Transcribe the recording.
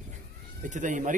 ایتھے تاں ماری۔